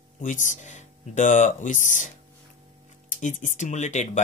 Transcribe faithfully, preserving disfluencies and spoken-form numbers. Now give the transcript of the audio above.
which the which is stimulated by.